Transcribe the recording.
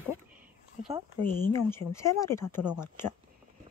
그래서 여기 인형 지금 3마리 다 들어갔죠.